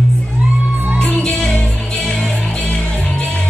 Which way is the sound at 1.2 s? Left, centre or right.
Centre.